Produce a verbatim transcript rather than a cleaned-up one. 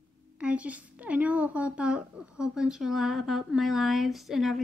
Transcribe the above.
I just, I know a whole about a whole bunch of lot about my lives and everything.